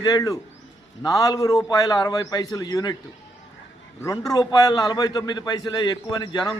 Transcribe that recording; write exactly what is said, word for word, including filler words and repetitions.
ఐదేళ్ళు నాలుగు రూపాయల అరవై పైసలు యూనిట్, రెండు రూపాయల నలభై తొమ్మిది పైసలే ఎక్కువని జనం.